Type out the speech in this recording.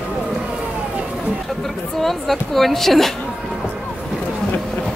Аттракцион закончен.